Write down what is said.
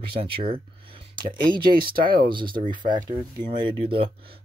Sure. Got AJ Styles is the refractor, getting ready to do the